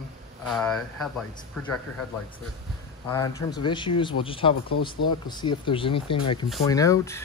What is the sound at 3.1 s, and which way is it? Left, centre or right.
Speech, centre.